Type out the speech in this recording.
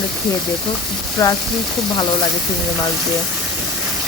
খেয়ে দেখো, trust me, খুব ভালো লাগে চিংড়ি মাছ দিয়ে।